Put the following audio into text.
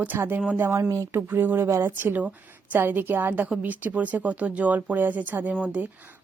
ছাদের মধ্যে আমার মেয়ে একটু ঘুরে ঘুরে বেড়াচ্ছিল চারিদিকে। আর দেখো বৃষ্টি পড়েছে, কত জল পড়ে আছে ছাদের মধ্যে।